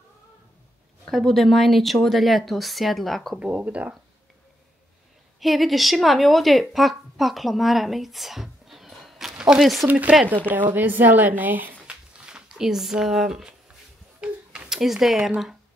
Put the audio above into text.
Kad bude Majnić ovdje ljeto sjedla, ako Bog da. He, vidiš, imam i ovdje paklo maramica. Ove su mi predobre, ove zelene iz DM-a.